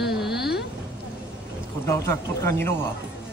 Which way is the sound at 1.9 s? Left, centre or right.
Centre.